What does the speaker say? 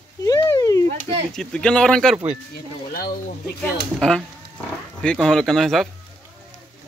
Este bichito. ¿Quién lo va a arrancar, pues? Y este volado, así queda. Ah, sí, con lo que no se sabe.